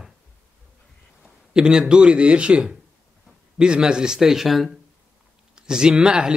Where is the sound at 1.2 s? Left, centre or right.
Centre.